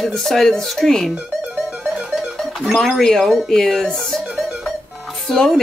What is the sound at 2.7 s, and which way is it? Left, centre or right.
A woman's voice, centre.